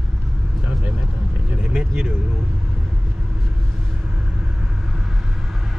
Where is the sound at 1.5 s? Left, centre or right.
Right.